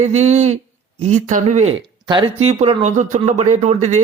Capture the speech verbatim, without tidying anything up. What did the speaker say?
ఈ తనువే. తరితీపుల నొందుతుండబడేటువంటిది.